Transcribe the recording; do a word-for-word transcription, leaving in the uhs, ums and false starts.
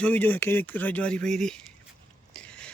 જોવી જોઈએ કેવી રજવારી ભરી.